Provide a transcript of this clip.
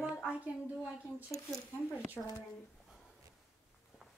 What I can do, I can check your temperature and.